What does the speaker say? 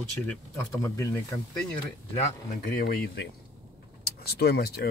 Получили автомобильные контейнеры для нагрева еды. Стоимость